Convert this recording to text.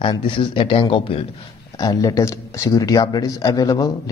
And this is a Tango build, and latest security update is available.